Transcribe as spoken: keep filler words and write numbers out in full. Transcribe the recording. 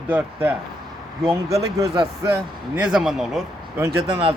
Dörtte yongalı göz aşısı ne zaman olur? Önceden.